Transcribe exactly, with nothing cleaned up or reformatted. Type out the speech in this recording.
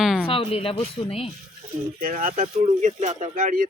सावलीला बसू नये. ते आता तोडून घेतलं, आता गाडी.